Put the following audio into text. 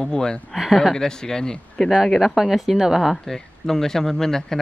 布纹，然后给它洗干净，给它换个新的吧哈。对，弄个香喷喷的，看它。